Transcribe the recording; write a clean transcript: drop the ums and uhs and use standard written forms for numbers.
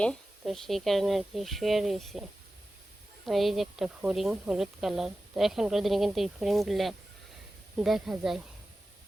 তো সেই কারণে আর কি শুয়ে রয়েছে। আর এই যে একটা ফড়িং হলুদ কালার, তো এখনকার দিনে কিন্তু এই ফড়িংগুলা দেখা যায়।